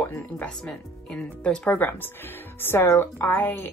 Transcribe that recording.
Investment in those programs. So I